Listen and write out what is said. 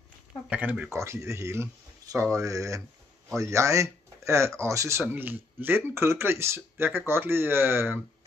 Jeg kan nemlig godt lide det hele. Så, og jeg er også sådan lidt en kødgris. Jeg kan godt lide.